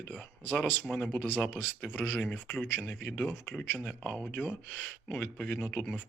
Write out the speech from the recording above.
Зараз в мене буде запис йти в режимі включене відео, включене аудіо. Ну, відповідно, тут ми